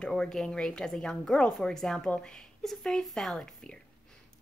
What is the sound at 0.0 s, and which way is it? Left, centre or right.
A woman's voice, centre.